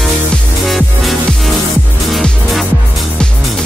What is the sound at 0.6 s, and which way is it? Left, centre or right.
Music, centre.